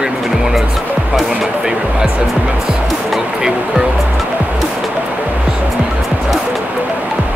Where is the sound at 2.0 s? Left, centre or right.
Right.